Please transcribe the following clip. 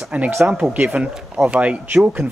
An example given of a dual